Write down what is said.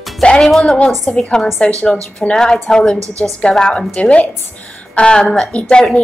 For anyone that wants to become a social entrepreneur, I tell them to just go out and do it. You don't need